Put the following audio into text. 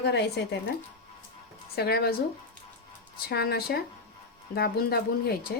करायचं आहे त्याला, सगळ्या बाजू छान अशा दाबून दाबून घ्यायच्या.